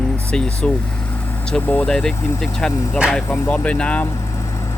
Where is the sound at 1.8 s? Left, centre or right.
Centre.